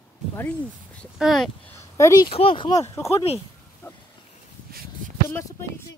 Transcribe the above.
Why do you? Alright. Ready? Come on, come on. Record me. Don't mess up anything.